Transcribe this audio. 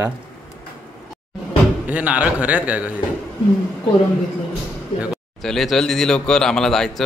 हे नारळ खरे आहेत काय ग हे? कोरम घेतलं. चले चल दीदी लवकर, आम्हाला जायचं.